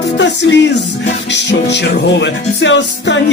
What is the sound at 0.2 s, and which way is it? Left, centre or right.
Music, left.